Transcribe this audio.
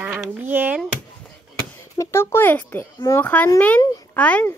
También me tocó este Mohamed Al.